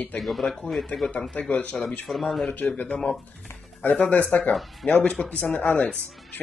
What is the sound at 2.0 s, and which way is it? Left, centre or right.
Speech, centre.